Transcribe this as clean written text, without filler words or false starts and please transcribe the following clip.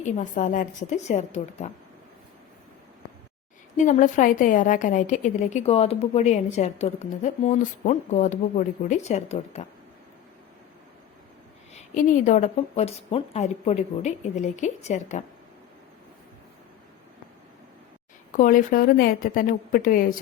ഈ മസാല അരച്ചത് ചേർത്ത് കൊടുക്കാം. ഇനി നമ്മൾ ഫ്രൈ തയ്യാറാക്കാനായിട്ട് ഇതിലേക്ക് ഗോതമ്പ് പൊടിയാണ് ചേർത്ത് കൊടുക്കുന്നത്. 3 സ്പൂൺ ഗോതമ്പ് പൊടി കൂടി ചേർത്ത് കൊടുക്കാം. ഇനി ഇതോടൊപ്പം 1 സ്പൂൺ അരിപ്പൊടി കൂടി ഇതിലേക്ക് ചേർക്കാം. കോളിഫ്ലവർ നേരത്തെ തന്നെ ഉപ്പിട്ട് വേവിച്ച്